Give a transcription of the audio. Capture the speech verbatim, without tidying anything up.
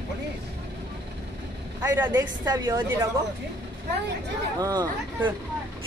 하유라, next stop이 어디라고? 어. 그.